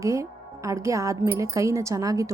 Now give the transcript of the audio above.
ಹಾಗೆ ಅಡುಗೆ ಆದಮೇಲೆ ಕೈನ ಚೆನ್ನಾಗಿ.